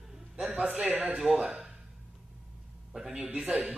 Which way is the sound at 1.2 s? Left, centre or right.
Centre.